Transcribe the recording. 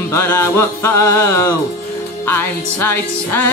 But I won't fall. I'm titanium.